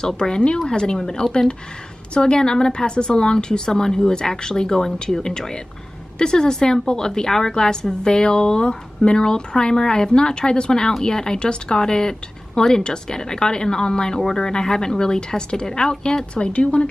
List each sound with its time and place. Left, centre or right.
0.0 s a woman's voice: centre